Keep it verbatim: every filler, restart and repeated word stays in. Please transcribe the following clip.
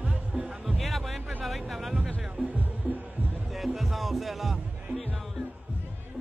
Cuando quiera puede empezar, ¿oíste? A hablar lo que sea. Este, esto es San José, ¿verdad? Sí, San José.